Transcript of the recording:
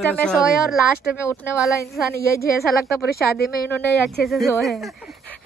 में सोए और लास्ट में उठने वाला इंसान ये, ऐसा लगता पूरी शादी में इन्होंने अच्छे से सोए।